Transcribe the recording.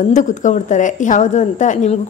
ಬಂದು ಕುತ್ಕೊಬಿಡ್ತಾರೆ. ಯಾವುದು ಅಂತ ನಿಮಗೂ.